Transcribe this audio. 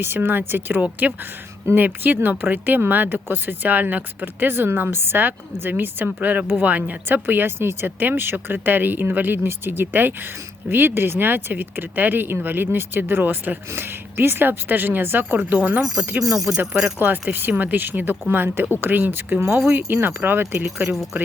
18 років необхідно пройти медико-соціальну експертизу на МСЕК за місцем перебування. Це пояснюється тим, що критерії інвалідності дітей відрізняються від критерій інвалідності дорослих. Після обстеження за кордоном потрібно буде перекласти всі медичні документи українською мовою і направити лікарю в Україну.